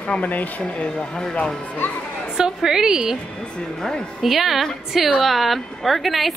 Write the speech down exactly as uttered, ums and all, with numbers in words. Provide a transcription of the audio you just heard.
Combination is a hundred dollars. So pretty. This is nice. Yeah, to uh, organize.